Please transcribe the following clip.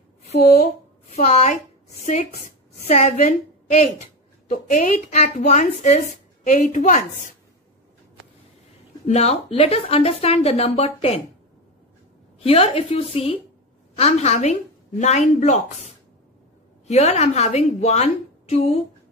4, 5, 6, 7, 8. So 8 at once is 8 ones. Now let us understand the number 10. Here if you see, I am having 9 blocks. Here I am having 1, 2,